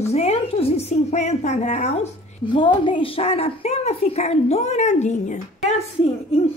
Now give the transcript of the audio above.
250 graus, vou deixar até ela ficar douradinha. É assim,